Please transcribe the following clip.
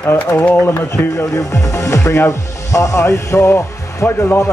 Of all the material you bring out, I saw quite a lot.